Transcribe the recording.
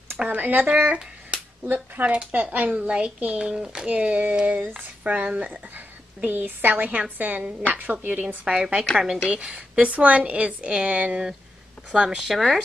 Another lip product that I'm liking is from the Sally Hansen Natural Beauty inspired by Carmindy. This one is in Plum Shimmer.